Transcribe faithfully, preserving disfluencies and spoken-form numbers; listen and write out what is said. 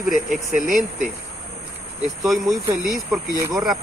Excelente. Estoy muy feliz porque llegó rápido.